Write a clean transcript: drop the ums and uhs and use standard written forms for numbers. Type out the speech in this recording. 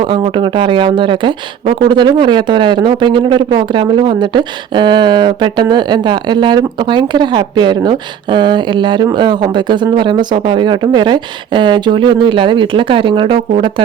അങ്ങോട്ടും ഇങ്ങോട്ടും അറിയാവുന്നവരൊക്കെ. അപ്പോൾ കൂടുതലും അറിയാത്തവരായിരുന്നു. അപ്പോൾ ഇങ്ങനെയുള്ളൊരു പ്രോഗ്രാമിൽ വന്നിട്ട് പെട്ടെന്ന് എല്ലാവരും ഭയങ്കര ഹാപ്പി ആയിരുന്നു. എല്ലാവരും ഹോം ബേക്കേഴ്സ് എന്ന് പറയുമ്പോൾ സ്വാഭാവികമായിട്ടും വേറെ ജോലിയൊന്നും ഇല്ലാതെ വീട്ടിലെ കാര്യങ്ങളുടെ കൂടെ.